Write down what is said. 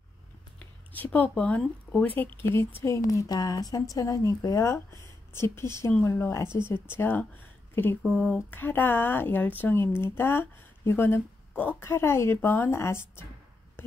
15번 오색 기린초입니다. 3,000원이고요. 지피식물로 아주 좋죠. 그리고 카라 10종입니다. 이거는 꼭 카라 1번.